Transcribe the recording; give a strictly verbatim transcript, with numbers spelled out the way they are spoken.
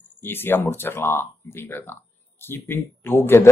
ஈஸியாக முடிச்சிடலாம் அப்படின்றது தான். Keeping together.